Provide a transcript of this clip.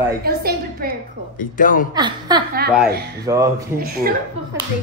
Vai. Eu sempre perco. Então, vai, joga, empurra. Eu não vou fazer.